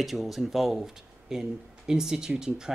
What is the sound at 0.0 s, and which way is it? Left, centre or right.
Speech, centre.